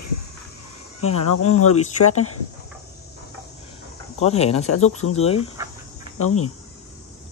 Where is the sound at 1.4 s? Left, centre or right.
Left.